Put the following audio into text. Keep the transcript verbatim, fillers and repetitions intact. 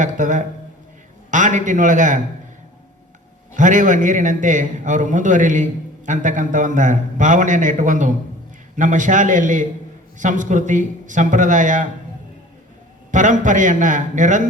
ಆಗ್ತದೆ. ಆ ನಿಟ್ಟಿನೊಳಗೆ ಹರಿಯುವ ನೀರಿನಂತೆ ಅವರು ಮುಂದುವರಿಲಿ ಅಂತಕ್ಕಂಥ ಒಂದು ಭಾವನೆಯನ್ನು ಇಟ್ಟುಕೊಂಡು ನಮ್ಮ ಶಾಲೆಯಲ್ಲಿ ಸಂಸ್ಕೃತಿ, ಸಂಪ್ರದಾಯ, ಪರಂಪರೆಯನ್ನು ನಿರಂತರ.